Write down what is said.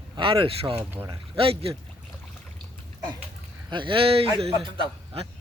আরে সব বড় এই যে, এই যে, পাথর দাও। হ্যাঁ?